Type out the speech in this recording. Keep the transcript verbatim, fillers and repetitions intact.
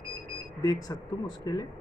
देख सकतुम उसके लिए।